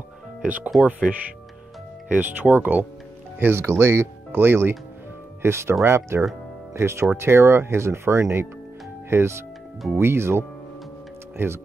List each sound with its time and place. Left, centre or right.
0.4 s speech: right
2.0 s speech: right